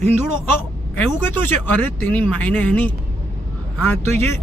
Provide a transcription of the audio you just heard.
હિંદુડો એવું કહેતો છે. અરે તેની માયને એની. હા, તો જે.